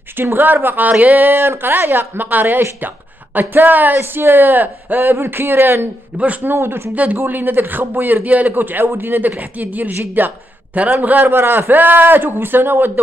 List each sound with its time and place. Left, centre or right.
0.1 s a man's voice: right
5.1 s speech: right
6.1 s speech: right
6.4 s speech: right
7.2 s a man's voice: right
11.3 s speech: right